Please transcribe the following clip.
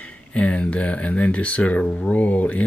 And then just sort of roll in.